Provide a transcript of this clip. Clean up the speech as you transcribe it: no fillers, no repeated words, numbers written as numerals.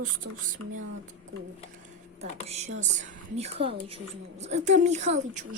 Просто всмятку. Так, сейчас Михалычу знову. Это Михалычу.